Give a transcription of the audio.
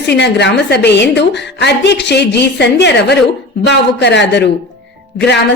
ಗ್ರಾಮಸಭೆ ಎಂದು ಅಧ್ಯಕ್ಷೆ ಜಿ ಸಂಧ್ಯಾರವರು ಭಾವುಕರಾದರು. ಗ್ರಾಮ.